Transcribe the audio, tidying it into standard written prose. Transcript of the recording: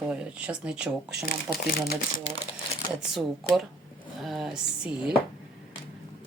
Часничок, що нам потрібно для цього, цукор, сіль.